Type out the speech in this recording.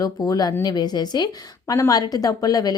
పూలు అన్నీ వేసేసి మనం అరటి దప్పల్లో.